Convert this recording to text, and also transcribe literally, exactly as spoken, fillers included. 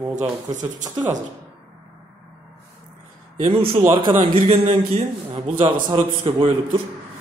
Могул жагын көрсөтүп чыктык азыр. Эми ушул аркадан киргенден кийин бул жагы сары түскө боелуптур.